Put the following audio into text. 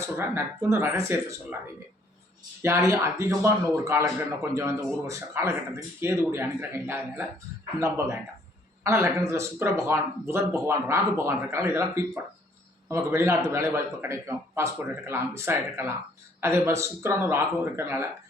சொல்கிறேன், நட்புன்னு ரகசியத்தை சொல்லாதீங்க. யாரையும் அதிகமாக இன்னும் ஒரு காலகட்டம் கொஞ்சம் இந்த ஒரு வருஷ காலகட்டத்துக்கு கேதுவுடைய அனுகிரகம் இல்லாதனால நம்ப வேண்டாம். ஆனால் லக்னத்தில் சுக்கிர பகவான், புதன் பகவான், ராகு பகவான் இருக்கிறனால இதெல்லாம் ஃபீட் பண்ணும். நமக்கு வெளிநாட்டு வேலைவாய்ப்பு கிடைக்கும், பாஸ்போர்ட் எடுக்கலாம், விசா எடுக்கலாம். அதே மாதிரி சுக்கிரனும் ராகுவும் இருக்கிறனால.